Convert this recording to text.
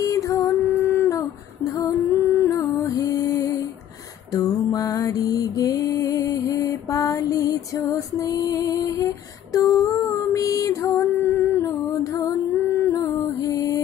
ধন্য ধন্য হে। তোমারি গেহে পালিছ স্নেহে, তুমি ধন্য ধন্য হে।